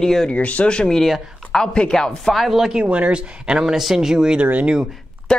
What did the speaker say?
Video to your social media. I'll pick out 5 lucky winners, and I'm going to send you either a new